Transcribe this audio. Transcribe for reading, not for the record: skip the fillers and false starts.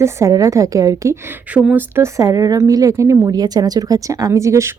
স্যারেরা থাকে আর কি, সমস্ত স্যারেরা মিলে এখানে মুড়ি আর চানাচুর খাচ্ছে। আমি জিজ্ঞেস